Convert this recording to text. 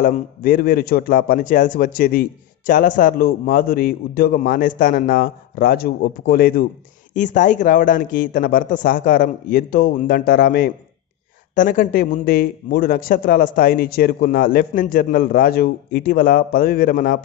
వేరువేరు చోట్ల పనిచేయాల్సి వచ్చేది. చాలాసార్లు మాధురి ఉద్యోగం మానేస్తానన్నా రాజు ఒప్పుకోలేదు. ఈ స్థాయికి రావడానికి తన భర్త సహకారం ఎంతో ఉందంటారామె. తనకంటే ముందే 3 నక్షత్రాల స్థాయిని చేరుకున్న లెఫ్టినెంట్ జనరల్ రాజు ఇటీవల పదవి విరమణ.